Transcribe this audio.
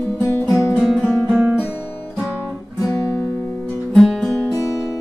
(no speech)